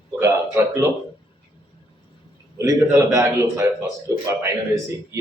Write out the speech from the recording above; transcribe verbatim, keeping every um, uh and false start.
ఒక ట్రక్లో ఉల్లిగడ్డల బ్యాగులు ఫస్ట్ పైన వేసి.